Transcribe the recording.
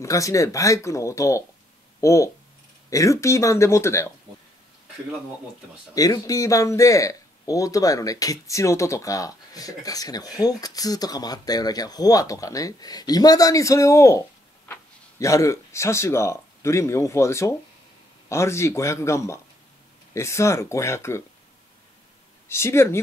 昔ね、バイクの音を LP 版で持ってたよ。車も持ってました。 LP 版でオートバイのね、ケッチの音とか、確かね、ホーク2とかもあったような気が、フォアとかね。いまだにそれをやる。車種がドリーム4フォアでしょ、 RG500 ガンマ、SR500、CBR。